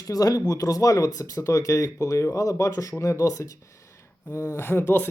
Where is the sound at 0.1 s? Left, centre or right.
Left.